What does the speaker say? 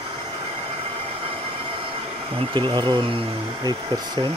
Until around 8%.